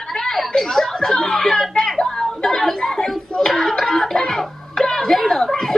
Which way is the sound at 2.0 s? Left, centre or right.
Centre.